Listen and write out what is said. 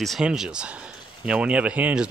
These hinges. You know, when you have a hinge, it's